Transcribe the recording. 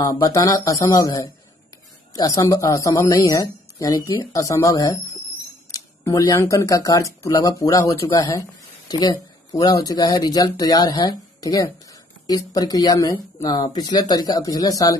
बताना असंभव है, असंभव नहीं है, यानी कि असंभव है। मूल्यांकन का कार्य लगभग पूरा हो चुका है, ठीक है, पूरा हो चुका है, रिजल्ट तैयार है, ठीक है। इस प्रक्रिया में पिछले साल।